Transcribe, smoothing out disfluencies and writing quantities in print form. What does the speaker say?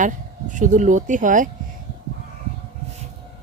শুধু লতি হয়।